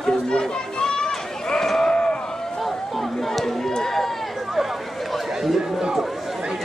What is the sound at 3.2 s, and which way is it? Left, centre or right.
Run, centre.